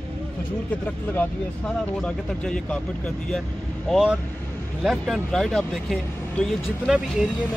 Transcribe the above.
खजूर के दरख्त लगा दिए, सारा रोड आगे तक जाइए कारपेट कर दिया है। और left and right आप देखें तो ये जितना भी एरिया में।